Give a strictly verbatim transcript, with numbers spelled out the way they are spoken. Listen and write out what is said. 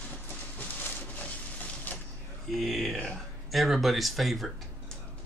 Yeah, everybody's favorite.